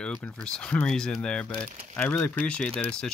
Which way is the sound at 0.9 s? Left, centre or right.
Centre.